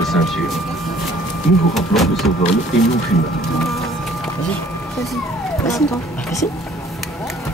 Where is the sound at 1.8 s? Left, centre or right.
Centre.